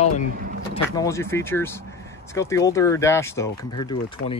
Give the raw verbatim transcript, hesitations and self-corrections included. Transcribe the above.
And technology features. It's got the older dash though compared to a twenty.